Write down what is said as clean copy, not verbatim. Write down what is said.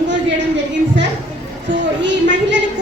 కొనుగోలు చేయడం జరిగింది సార్. సో ఈ మహిళలు.